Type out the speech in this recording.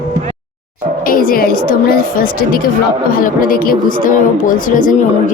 এই যে গাইস, তোমরা ফার্স্টের দিকে ভ্লগটা ভালো করে দেখলে বুঝতে পারবে, ও বলছিল যে আমি অমুক।